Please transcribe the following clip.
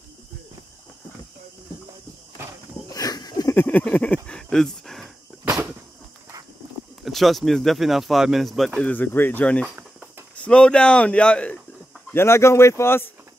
Trust me, it's definitely not 5 minutes, but it is a great journey. Slow down, you all. You all not going to wait for us?